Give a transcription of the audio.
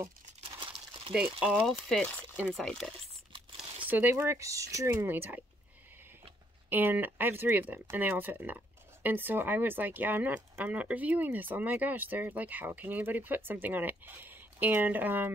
They all fit inside this. So they were extremely tight. And I have three of them, and they all fit in that. And so I was like, yeah, I'm not reviewing this. Oh my gosh, they're like, how can anybody put something on it? And